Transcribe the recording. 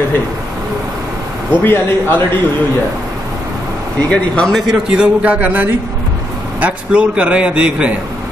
थे, वो भी ऑलरेडी हुई हुई है, ठीक है जी। हमने सिर्फ चीज़ों को क्या करना है जी, एक्सप्लोर कर रहे हैं, देख रहे हैं।